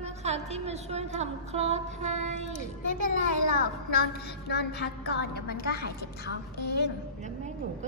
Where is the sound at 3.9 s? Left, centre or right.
Left.